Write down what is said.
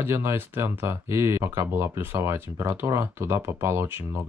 Она из тента, и пока была плюсовая температура, туда попало очень много.